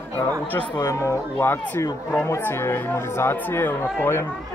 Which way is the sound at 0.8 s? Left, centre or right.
Left.